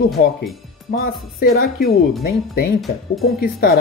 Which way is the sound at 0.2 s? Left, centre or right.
Left.